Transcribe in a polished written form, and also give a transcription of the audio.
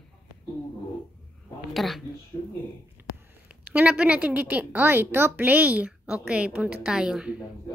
Tara. Hanapin natin dito. Oh, ito, play. Okay, punta tayo.